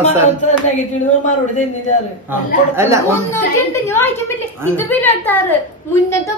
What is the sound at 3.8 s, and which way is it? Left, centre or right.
A woman's voice, centre.